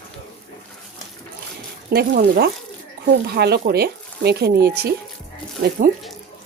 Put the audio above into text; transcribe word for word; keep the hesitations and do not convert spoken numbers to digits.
দেখুন বন্ধুরা, খুব ভালো করে মেখে নিয়েছি। দেখুন।